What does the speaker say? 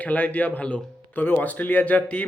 খেলায় দেওয়া ভালো। তবে অস্ট্রেলিয়ার যা টিম।